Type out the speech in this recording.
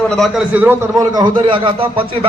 ದಾಖಲಿಸಿದ್ರು. ತನ್ಮೂಲಕ ಹುದ್ದರಿ ಆಘಾತ ಪಚ್ಚಿ.